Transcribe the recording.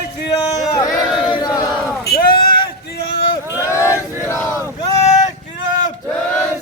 Sriram, Jai Sriram, Jai Sriram, Jai Sriram.